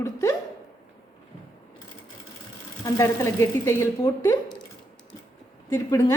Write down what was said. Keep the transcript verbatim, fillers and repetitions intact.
கொடுத்து அந்த இடத்துல கெட்டி தையல் போட்டு திருப்பிடுங்க.